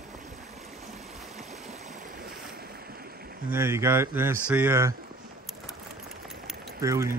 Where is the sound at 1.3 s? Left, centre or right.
Right.